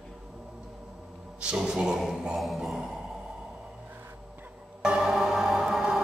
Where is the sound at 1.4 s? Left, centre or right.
Centre.